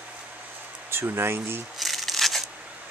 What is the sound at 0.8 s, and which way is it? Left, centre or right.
Speech, right.